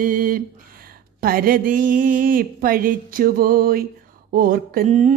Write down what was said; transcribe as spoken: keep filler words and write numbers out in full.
പരതി പഴിച്ചുപോയി ഓർക്കുന്ന.